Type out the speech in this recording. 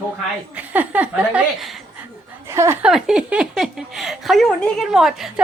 ชว์ใคร มาทางนี้ เธอนี่เขาอยู่นี่กันหมด